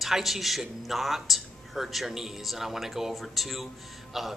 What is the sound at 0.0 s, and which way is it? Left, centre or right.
Speech, centre.